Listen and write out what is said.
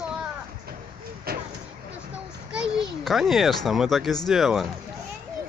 Конечно, мы так и сделаем.